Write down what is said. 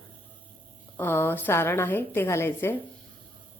सारण आहे ते घालायचे.